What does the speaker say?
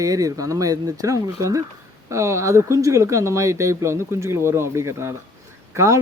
ஏறி இருக்கும். அந்த மாதிரி இருந்துச்சுன்னா உங்களுக்கு வந்து அது குஞ்சுகளுக்கும் அந்த மாதிரி டைப்பில் வந்து குஞ்சுகள் வரும் அப்படிங்கிறதுனால கால்.